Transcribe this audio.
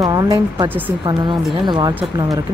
Online purchasing பண்ணணும் அப்படின்னா இந்த வாட்ஸ்அப் நம்பருக்கு.